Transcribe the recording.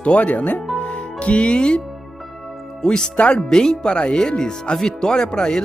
História, né? Que o estar bem para eles, a vitória para eles.